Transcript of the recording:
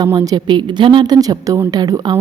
అని చెప్పి జనార్దన్ చెప్తూ ఉంటాడు.